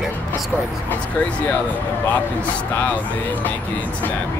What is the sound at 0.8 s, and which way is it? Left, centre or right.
Speech, left.